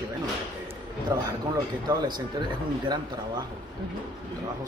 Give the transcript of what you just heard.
Bueno, trabajar con la orquesta adolescente es un gran trabajo, un trabajo.